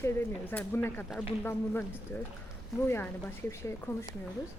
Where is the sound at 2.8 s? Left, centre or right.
Centre.